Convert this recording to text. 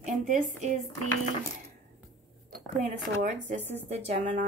And this is the Queen of Swords. This is the Gemini.